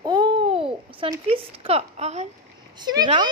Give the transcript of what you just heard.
ओ सनफीस्ट का ऑल।